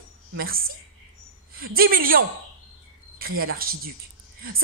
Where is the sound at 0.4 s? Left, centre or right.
Right.